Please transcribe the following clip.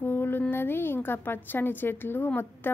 School ఉన్నది. ఇంకా పచ్చని చెట్లు మొత్తం.